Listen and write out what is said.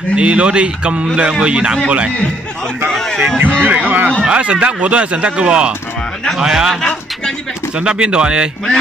你攞啲咁靚嘅魚腩過嚟。順德啊，成條魚嚟噶嘛？啊，順德我都係順德嘅喎。係嘛？係啊。順德邊度啊你？